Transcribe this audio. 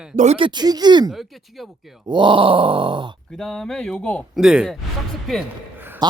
넓게 튀김. 넓게 튀겨볼게요. 와. 그 다음에 요거 네. 이제 싹스핀.